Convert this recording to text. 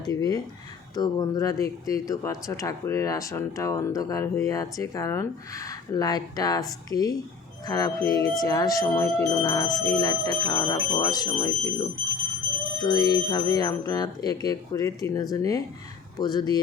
দিবে। তো বন্ধুরা, দেখতেই তো পাচ্ছ ঠাকুরের আসনটা অন্ধকার হয়ে আছে, কারণ লাইটটা আজকেই খারাপ হয়ে গেছে, আর সময় পেল না, আজকেই লাইটটা খারাপ হওয়ার সময় পেল। তো এইভাবে আমরা এক এক করে তিনজনে পুজো দিয়ে।